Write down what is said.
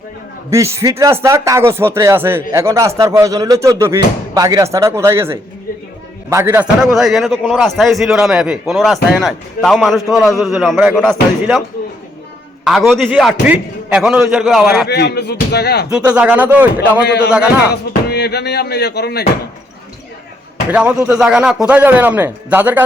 20 fit রাস্তা কাগজপত্রে আছে, এখন রাস্তার প্রয়োজন হলো 14 ফিট। বাকি রাস্তাটা কোথায় গেছে? বাকি রাস্তাটা কোথায়? এখানে তো কোনো রাস্তাই ছিল না, ম্যাপে কোনো রাস্তায় নাই, তাও মানুষ চলাচল ছিল। আমরা এখন রাস্তা দিয়েছিলাম, আগেও দিছি 8 ফিট, এখনও রয়েছে আবার 8 ফিট। জুতো জায়গা। জুতো জায়গা না তো, এটা আমার জুতো জায়গা না। কাগজপত্র নিয়ে এটা নিয়ে আপনি ইয়ে করেন না কেন? এটা আমার জুতো জায়গা না। কোথায় যাবেন আপনি? যাদের কাছে।